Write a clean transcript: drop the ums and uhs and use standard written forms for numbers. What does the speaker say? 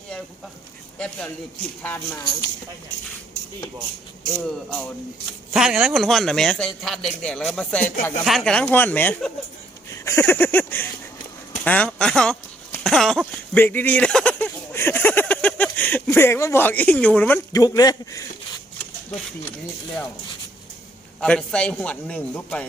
แอบเอาเหล็กขีบทานมา เออ เอา ทานกำลังฮ้อนๆ นะแม่ ใส่ถ่านแดงๆ แล้วก็มาใส่ถังน้ำ ทานกำลังฮ้อนแม่ เอา เอา เอา เบรกดีๆ นะ เบรกมาบอกอิงอยู่นะ มันจุกเลย ก็ตีนิดแล้ว เอาไปใส่หวดหนึ่งดูไป